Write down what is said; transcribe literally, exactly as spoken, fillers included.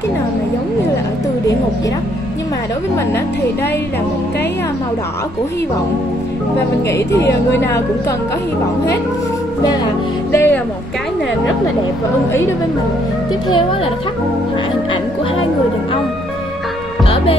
Cái nền này giống như là ở từ địa ngục vậy đó. Nhưng mà đối với mình á, thì đây là một cái màu đỏ của hy vọng. Và mình nghĩ thì người nào cũng cần có hy vọng hết. Nên là đây là một cái nền rất là đẹp và ưng ý đối với mình. Tiếp theo là khắc họa hình ảnh của hai người đàn ông. Ở bên.